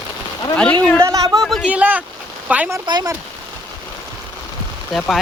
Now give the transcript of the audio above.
अरे उडाला, बघ बघ, गेला. पाय मार, पाय मार त्या पाय.